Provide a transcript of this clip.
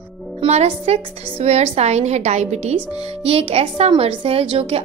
हमारा sixth severe sign है diabetes. ये एक ऐसा मर्ज़ है जो कि